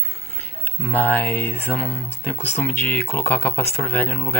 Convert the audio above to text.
Mas eu não tenho costume de colocar o capacitor velho no lugar.